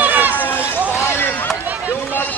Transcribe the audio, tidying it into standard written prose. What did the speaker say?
Fighting.